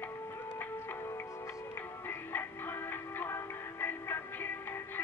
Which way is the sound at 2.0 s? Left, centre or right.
Left.